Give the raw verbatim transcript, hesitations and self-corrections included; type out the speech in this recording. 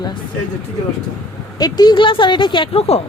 এই যে টি গ্লাসটা। এই টি গ্লাস আর এটা কি একরকম?